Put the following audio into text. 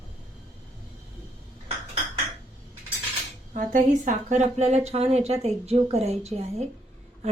आता ही साखर आपल्याला छान याच्यात एकजीव करायची आहे.